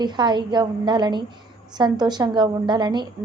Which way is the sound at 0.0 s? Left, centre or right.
Centre.